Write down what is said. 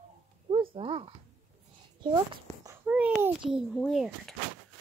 Who's that? He looks pretty weird.